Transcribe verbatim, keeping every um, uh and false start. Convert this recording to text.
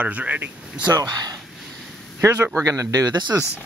Water's ready. So here's what we're gonna do. This is